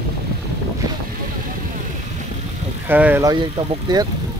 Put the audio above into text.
OK ឥឡូវយើងទៅមុខទៀត។